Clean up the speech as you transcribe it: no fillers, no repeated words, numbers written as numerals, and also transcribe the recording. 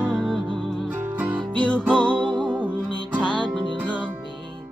If you hold me tight when you love me.